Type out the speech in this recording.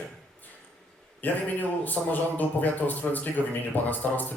Ja w imieniu samorządu powiatu ostrołęckiego, w imieniu pana starosty